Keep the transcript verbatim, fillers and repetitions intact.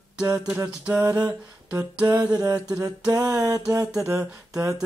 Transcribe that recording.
Da da da da da da da da da da da da da da da.